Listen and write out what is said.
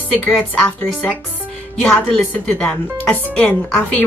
Cigarettes After Sex. You have to listen to them. As in, ang favorite